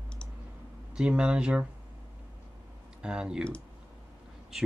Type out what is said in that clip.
Team manager, and you choose.